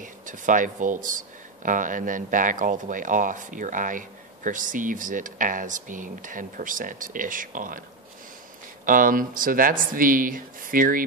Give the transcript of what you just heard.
to 5 volts and then back all the way off, your eye perceives it as being 10%-ish on. So that's the theory.